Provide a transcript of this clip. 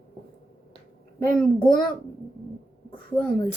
Ben Gona almak.